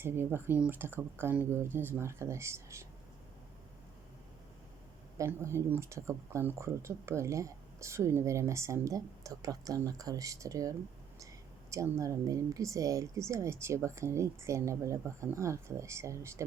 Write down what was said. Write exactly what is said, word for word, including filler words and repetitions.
Seviyor. Bakın yumurta kabuklarını gördünüz mü arkadaşlar? Ben o yumurta kabuklarını kurutup böyle suyunu veremesem de topraklarına karıştırıyorum. Canlarım benim güzel güzel açıyor. Bakın renklerine böyle bakın arkadaşlar. İşte.